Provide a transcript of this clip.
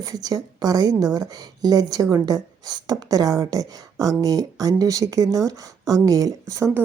പറയുന്നവർ ലജ്ജ കൊണ്ട് സ്തബ്ധരാകട്ടെ. അങ്ങയെ അന്വേഷിക്കുന്നവർ അങ്ങയിൽ സന്തോഷിക്കട്ടെ.